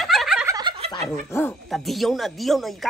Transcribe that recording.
सारू त दियौ ना, दियौ ना।